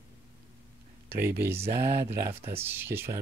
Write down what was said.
غیبش زد، رفت از کشور.